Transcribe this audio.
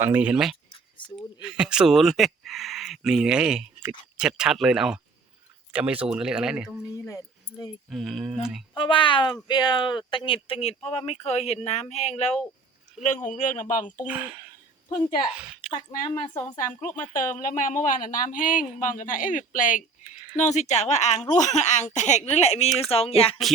ฝั่งนี้เห็นไหม ศูนย์อีก ศูนย์ นี่ไงชัดๆเลยนะเอาจะไม่ศูนย์ก็เรียกอะไรเนี่ย ตรงนี้แหละเลข อืม เพราะว่าเวียตะหงิดตะหงิดเพราะว่าไม่เคยเห็นน้ำแห้งแล้วเรื่องของเรื่องนะบองปุงเพิ่งจะตักน้ำมาสองสามครุมาเติมแล้วมาเมื่อวานน่ะน้ำแห้งบองก็ថាเอ๊ะแปลกนอกจากว่าอ่างรั่ว อ่างแตกนั่นแหละมีอยู่สองอย่าง